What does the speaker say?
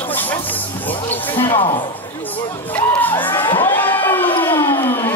Finaal.